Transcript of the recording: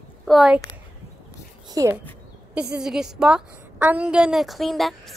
Like here. This is a good spot. I'm gonna clean that.